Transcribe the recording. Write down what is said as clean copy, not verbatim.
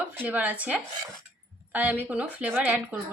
Flavour আছে, তাই আমি কোনো ফ্লেভার অ্যাড করব।